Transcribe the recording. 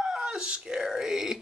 Scary.